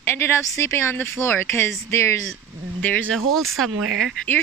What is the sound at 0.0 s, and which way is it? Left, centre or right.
Speech, centre.